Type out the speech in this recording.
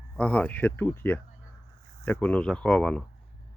Ага, ще тут є, як воно заховано.